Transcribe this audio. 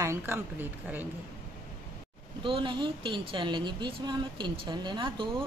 Line complete करेंगे। 2 नहीं 3 चैन लेंगे, बीच में हमें 3 चैन लेना, 2